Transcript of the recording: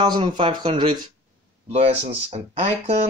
1500 Blue Essence and Icon.